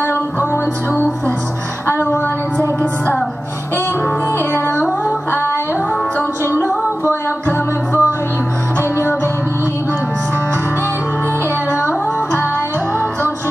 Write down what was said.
I'm going too fast. I don't wanna take it slow. Indiana, Ohio, don't you know, boy, I'm coming for you and your baby blues. Indiana, Ohio, don't you